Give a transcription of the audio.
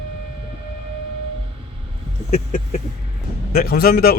네, 감사합니다.